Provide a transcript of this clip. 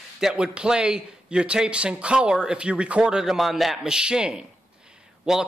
that would play your tapes in color if you recorded them on that machine. Well,